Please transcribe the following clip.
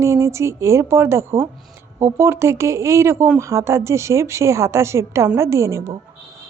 নিয়ে নিয়েছি। এরপর দেখো ওপর থেকে এই রকম হাতার যে শেপ, সেই হাতার শেপটা আমরা দিয়ে নেব।